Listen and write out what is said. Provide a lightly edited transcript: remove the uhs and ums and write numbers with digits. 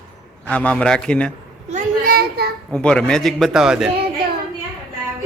આમ આમ રાખીને. ઉપર મેજિક બતાવવા દે.